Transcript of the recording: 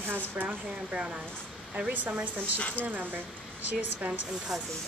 Has brown hair and brown eyes. Every summer since she can remember, she has spent in Cousinville.